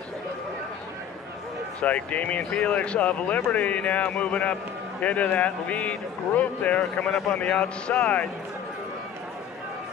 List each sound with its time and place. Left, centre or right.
1.8 s speech: left